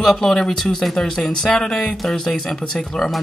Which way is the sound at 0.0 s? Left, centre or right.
Centre.